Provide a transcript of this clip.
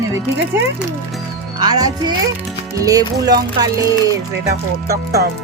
নেবে, ঠিক আছে? আর আছে লেবু লঙ্কা লেস, এটা টক টক।